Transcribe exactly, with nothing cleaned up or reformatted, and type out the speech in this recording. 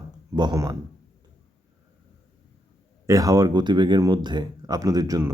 বহমান। এ হাওয়ার গতিবেগের মধ্যে আপনাদের জন্য।